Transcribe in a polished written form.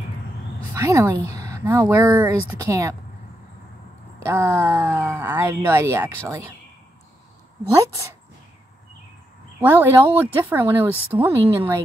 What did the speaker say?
Finally. Now where is the camp? I have no idea, actually. What? Well, it all looked different when it was storming and, like,